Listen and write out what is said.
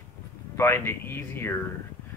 find it easier.